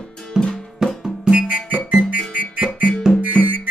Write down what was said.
(no speech)